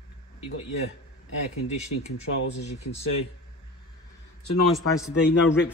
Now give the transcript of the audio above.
You've got your air conditioning controls, as you can see. It's a nice place to be, no rips.